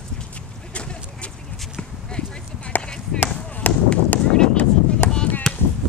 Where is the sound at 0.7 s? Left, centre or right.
Centre.